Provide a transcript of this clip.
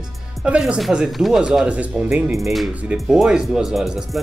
Ao invés de você fazer 2 horas respondendo e-mails e depois 2 horas das planilhas,